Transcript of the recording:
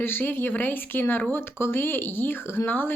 Пережив єврейський народ, коли їх гнали.